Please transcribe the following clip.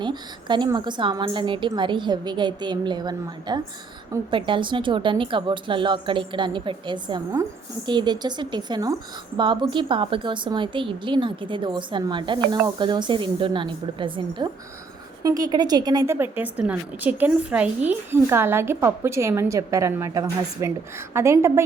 కానీ మాకు సామాన్లు అనేటివి మరీ హెవీగా అయితే ఏం లేవన్నమాట. పెట్టాల్సిన చోటన్ని కబోర్డ్స్లలో అక్కడ ఇక్కడ అన్నీ పెట్టేసాము. ఇంక ఇది వచ్చేసి టిఫిను. బాబుకి పాప కోసం అయితే ఇడ్లీ, నాకైతే దోశ అనమాట. నేను ఒక దోశ తింటున్నాను ఇప్పుడు ప్రజెంట్. ఇంక ఇక్కడ చికెన్ అయితే పెట్టేస్తున్నాను. చికెన్ ఫ్రై ఇంకా అలాగే పప్పు చేయమని చెప్పారనమాట మా హస్బెండ్. అదేంటబ్బా.